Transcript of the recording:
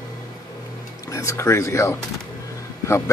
That's crazy how